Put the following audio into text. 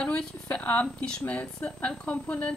Dadurch verarmt die Schmelze an Komponenten.